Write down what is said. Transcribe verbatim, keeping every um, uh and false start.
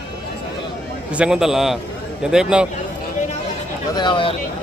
శ్రీశంకుంతల్లా. ఎంత చెప్పినావు?